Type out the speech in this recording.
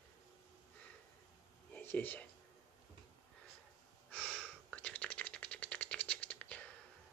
よいしょよいしょ。こっちこっちこっちこっちこっちこっちこっちこっち。